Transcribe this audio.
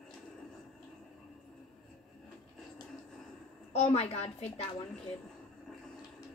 Oh my god, fake that one kid.